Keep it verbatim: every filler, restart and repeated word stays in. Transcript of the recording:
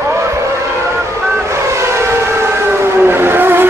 お次はマッ